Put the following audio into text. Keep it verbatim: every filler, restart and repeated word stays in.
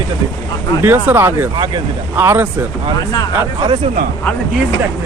এটা দেখছি। ডিএস এর আগের। আগে যেটা। আর এস এর। আর এস না। আর ডিএস দেখছে।